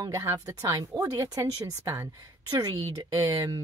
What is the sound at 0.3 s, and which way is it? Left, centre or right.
Speech, right.